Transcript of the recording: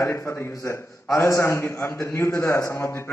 Valid for the user, or else I'm new to the some of the.